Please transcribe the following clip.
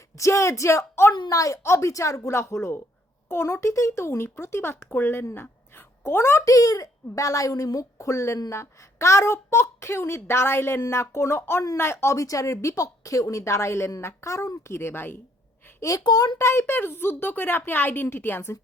যে যে অন্যায় অবিচারগুলা হলো, কোনোটিতেই তো উনি প্রতিবাদ করলেন না, কোনোটির বেলায় উনি মুখ খুললেন না, কারো পক্ষে উনি দাঁড়াইলেন না, কোনো অন্যায় অবিচারের বিপক্ষে উনি দাঁড়াইলেন না। কারণ কি রে ভাই? এ কোন টাইপের যুদ্ধ করে আপনি আইডেন্টিটি আনছেন?